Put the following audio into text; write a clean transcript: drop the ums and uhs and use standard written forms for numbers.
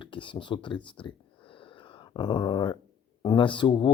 733. На сьогодні.